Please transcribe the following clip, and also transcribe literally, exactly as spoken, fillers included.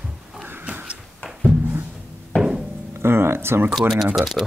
Alright, so I'm recording and I've got the